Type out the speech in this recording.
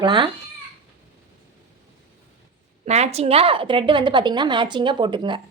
மேட்சிங்காக த்ரெட்டு வந்து பார்த்திங்கன்னா மேட்சிங்காக போட்டுக்குங்க.